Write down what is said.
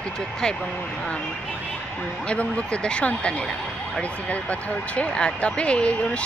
মুক্তিযোদ্ধা এবং মুক্তিযোদ্ধার সন্তানেরা। অরিজিনাল কথা হচ্ছে। আর তবে এই অনুষ্ঠান।